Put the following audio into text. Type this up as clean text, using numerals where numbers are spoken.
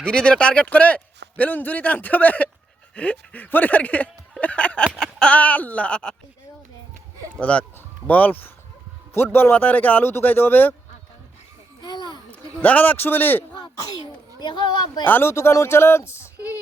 ধীরে ধীরে টার্গেট করে বেলুন ঝুড়িতে আনতে হবে পরিবারকে। আল্লাহ, যাক, বল ফুটবল মাথায় রেখে আলু তুকাইতে হবে। দেখা যাক সুবেলি, আলু তুকানোর চ্যালেঞ্জ।